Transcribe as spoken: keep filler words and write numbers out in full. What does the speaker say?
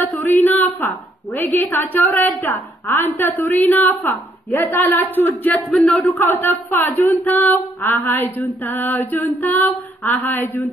ቱሪናፋ፣ ወይ ጌታቸው ረዳ አንተ ቱሪናፋ፣ የጣላችሁት ጀት ምነው ዱካው ጠፋ። ጁንታው አሃይ ጁንታው ጁንታው አሃይ ጁንታው።